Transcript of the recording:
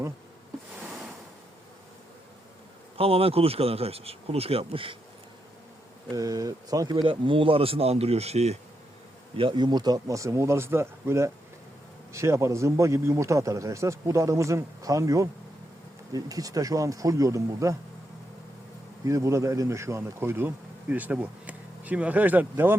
Tamamen kuluçkadan arkadaşlar. Kuluçka yapmış. Sanki böyle Muğla arısını andırıyor şeyi. Ya yumurta atması. Muğla arısı da böyle şey yapar, zımba gibi yumurta atar arkadaşlar. Bu da arımızın karniyol. İki çıta şu an full gördüm burada. Biri burada elimde şu anda koyduğum. Birisi de bu. Şimdi arkadaşlar devam.